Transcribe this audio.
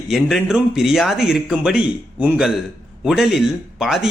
என்றென்றும் பிரியாது இருக்கும்படி உங்கள் உடலில் பாதி.